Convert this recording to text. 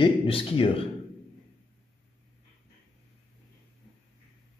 Le skieur.